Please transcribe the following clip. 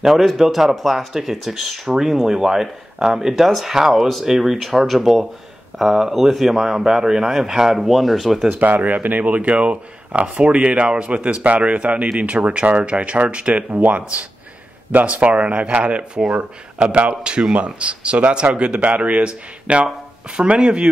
Now it is built out of plastic. It's extremely light. It does house a rechargeable lithium-ion battery, and I have had wonders with this battery. I've been able to go 48 hours with this battery without needing to recharge. I charged it once thus far, and I've had it for about 2 months. So that's how good the battery is. Now, for many of you